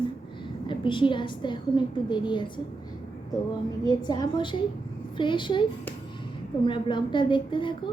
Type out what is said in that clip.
আর পিসির আসতে এখনও একটু দেরি আছে, তো আমি গিয়ে চা বসাই, ফ্রেশ হই। তোমরা ব্লগটা দেখতে থাকো।